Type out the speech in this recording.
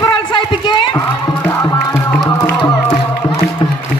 പ്രോത്സാഹിപ്പിക്കേ.